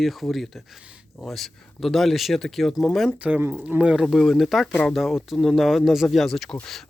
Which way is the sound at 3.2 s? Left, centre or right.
Right.